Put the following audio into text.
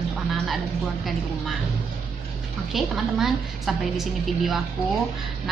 Untuk anak-anak dan keluarga di rumah. Oke teman-teman, sampai di sini video aku.